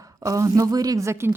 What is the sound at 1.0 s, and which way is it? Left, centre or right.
Speech, right.